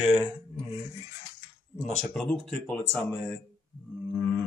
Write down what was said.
Nasze produkty, polecamy.